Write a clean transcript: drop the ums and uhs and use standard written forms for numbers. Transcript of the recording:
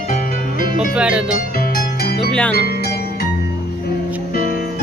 Попереду. Гляну.